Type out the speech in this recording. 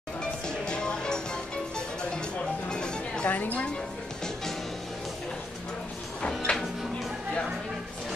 Dining room.